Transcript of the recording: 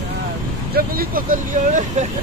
जंगली पकड़ लिया।